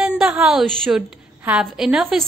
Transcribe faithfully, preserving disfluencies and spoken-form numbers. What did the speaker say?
In the house should have enough.